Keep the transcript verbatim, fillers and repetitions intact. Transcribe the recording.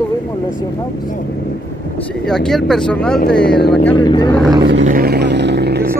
Tuvimos lesionados. Sí, aquí el personal de la carretera.